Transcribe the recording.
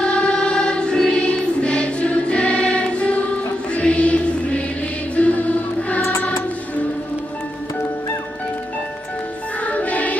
Dreams that you dare to, dreams really do come true. Someday.